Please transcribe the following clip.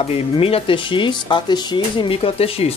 Mini ATX, ATX e micro ATX.